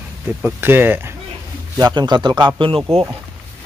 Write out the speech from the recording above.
Tipe G. Yakin gatel kabeh nuku.